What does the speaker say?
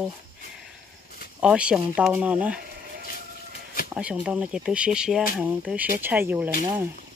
Ở sòng tàu nó nữa, ở sòng tàu nó chỉ tới xía xía hẳn tới xía chai dù là nó.